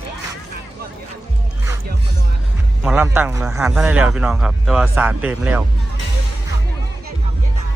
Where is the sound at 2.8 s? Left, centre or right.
Centre.